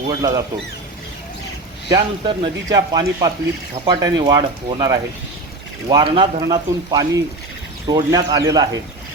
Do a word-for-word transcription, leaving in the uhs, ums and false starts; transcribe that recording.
उघडला जातो. त्यानंतर नदीच्या पाणी पातळीत झपाट्याने वाढ होणार आहे. वारणा धरणातून पाणी सोडण्यात आलेलं आहे.